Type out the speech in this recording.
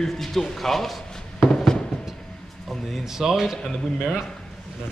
Move the door card on the inside and the wing mirror.